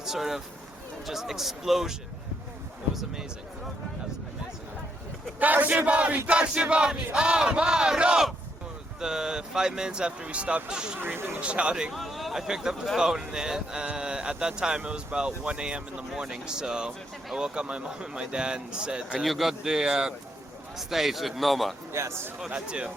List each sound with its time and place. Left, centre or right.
0.0 s a man's voice: centre
5.4 s battle cry: right
11.0 s speech: right
11.3 s battle cry: centre
11.9 s battle cry: centre
19.2 s battle cry: centre
20.7 s a man's voice: centre
21.9 s a man's voice: right
22.4 s battle cry: centre